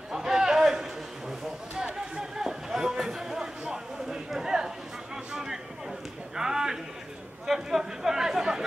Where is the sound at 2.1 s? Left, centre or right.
Centre.